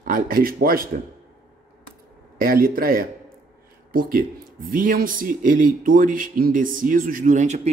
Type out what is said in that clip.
A resposta é a letra E. Por quê? Viam-se eleitores indecisos durante a